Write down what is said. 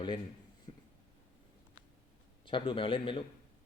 เล่น ชอบดูแมวเล่นไหมลูก?